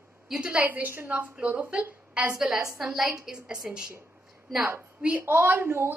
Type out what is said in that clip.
Utilization of chlorophyll as well as sunlight is essential. Now, we all know